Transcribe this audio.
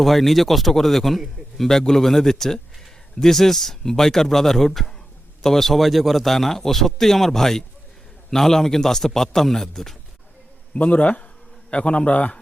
ভাই নিজে কষ্ট করে দেখুন ব্যাগগুলো বেঁধে দিচ্ছে। This is biker brotherhood. তবে সবাই যে করে তা না, ও সত্যিই আমার ভাই, না হলে আমি কিন্তু আসতে পারতাম না এতদূর। বন্ধুরা, এখন আমরা